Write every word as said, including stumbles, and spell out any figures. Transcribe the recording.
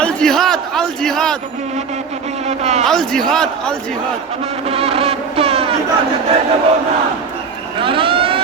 আল জিহাদ, আল জিহাদ, আল জিহাদ, আল জিহাদ।